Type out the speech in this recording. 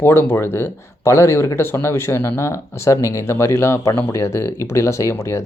போடும் பொழுது பலர் இவர்கிட்ட சொன்ன விஷயம் என்னென்னா, சார் நீங்கள் இந்த மாதிரிலாம் பண்ண முடியாது, இப்படிலாம் செய்ய முடியாது.